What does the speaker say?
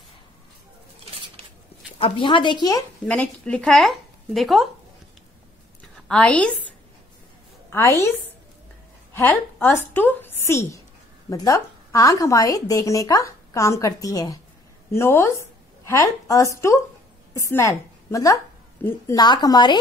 अब यहां देखिए मैंने लिखा है, देखो, eyes help us to see, मतलब आंख हमारे देखने का काम करती है। Nose help us to smell, मतलब नाक हमारे।